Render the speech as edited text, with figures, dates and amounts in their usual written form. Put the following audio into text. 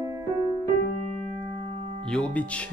You'll be